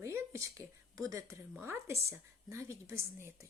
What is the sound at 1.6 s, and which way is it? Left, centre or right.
Speech, right.